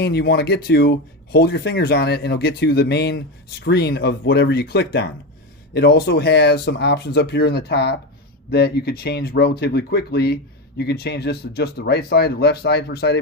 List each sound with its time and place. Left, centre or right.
0.0 s speech: left